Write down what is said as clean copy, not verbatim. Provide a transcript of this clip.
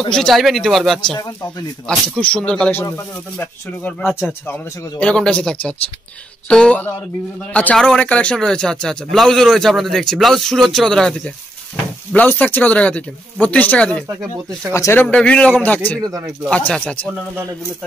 খুশি চাইবে নিতে পারবে। আচ্ছা। তত নিতে পারবেন। আচ্ছা, খুব সুন্দর কালেকশন। নতুন ব্যবসা শুরু করবেন। আচ্ছা আচ্ছা তো আমাদের সঙ্গে যোগাযোগ এরকমটা এসে থাকছে। আচ্ছা, তো আর বিভিন্ন ধরনের আচ্ছা, আরো অনেক কালেকশন রয়েছে। আচ্ছা আচ্ছা, ব্লাউজও রয়েছে আপনাদের দেখছি। ব্লাউজ শুরু হচ্ছে কত টাকা থেকে? ব্লাউজ থাকছে কত টাকা থেকে? 32 টাকা থেকে। থাকে 32 টাকা। আচ্ছা, এরকমটা বিভিন্ন রকম থাকছে। বিভিন্ন ধরনের ব্লাউজ। আচ্ছা আচ্ছা আচ্ছা অন্যান্য ধরনের ব্লাউজ।